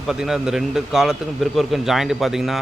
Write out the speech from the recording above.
பார்த்தீங்கன்னா இந்த ரெண்டு காலத்துக்கும் பிற்கோருக்கும் ஜாயிண்ட் பார்த்தீங்கன்னா.